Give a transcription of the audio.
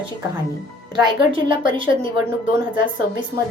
कहाणी. रायगड जिल्हा परिषद निवडणूक 2026 मध्ये.